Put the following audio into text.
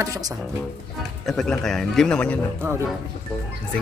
Ito siya kasama. Effect lang kaya yun. Game naman yun, no? Oo, game. Sige.